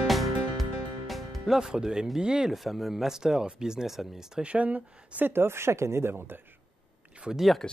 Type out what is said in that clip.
L'offre de MBA, le fameux Master of Business Administration, s'étoffe chaque année davantage. Il faut dire que